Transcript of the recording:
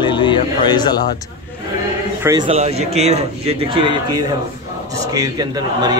Hallelujah, praise the Lord, praise the Lord. ये केव है, ये देखिएगा, ये केव है जिस केव के अंदर मरियम।